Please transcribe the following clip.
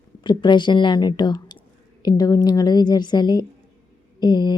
പ്രിപ്പറേഷനിലാണ് കേട്ടോ. എന്റെ കുഞ്ഞുങ്ങൾ വിചാരിച്ചാൽ.